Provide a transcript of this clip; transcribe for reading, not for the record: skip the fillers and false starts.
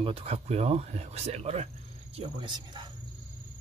것도 같고요. 예, 새 거를 끼워 보겠습니다.